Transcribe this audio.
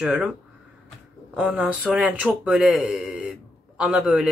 Ondan sonra yani çok böyle ana böyle.